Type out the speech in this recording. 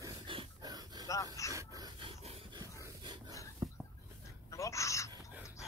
Да. Алло.